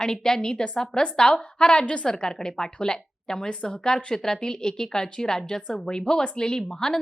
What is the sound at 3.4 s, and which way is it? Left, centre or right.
Speech, left.